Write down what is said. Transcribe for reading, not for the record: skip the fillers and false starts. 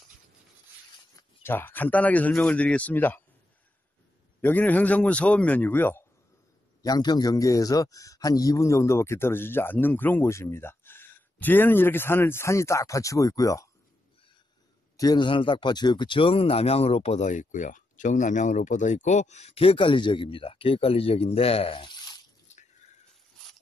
자, 간단하게 설명을 드리겠습니다. 여기는 횡성군 서원면이고요. 양평 경계에서 한 2분 정도밖에 떨어지지 않는 그런 곳입니다. 뒤에는 이렇게 산이 딱 받치고 있고요. 뒤에는 산을 딱 받치고 있고 정남향으로 뻗어 있고요. 정남향으로 뻗어 있고 계획관리 지역입니다. 계획관리 지역인데.